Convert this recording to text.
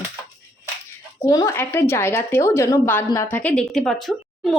কোনো একটা জায়গাতেও যেন বাদ না থাকে, দেখতে পাচ্ছ।